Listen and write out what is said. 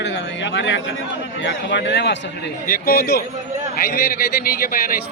మరి ఎక్కమంటేనే వస్తుంది. ఎక్కువ వద్దు, 5,000కైతే నీకే భయాన ఇస్తా.